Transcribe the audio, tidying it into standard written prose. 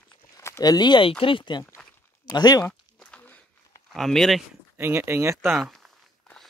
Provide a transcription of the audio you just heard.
Elías y Cristian. Así va. Ah, miren, en esta.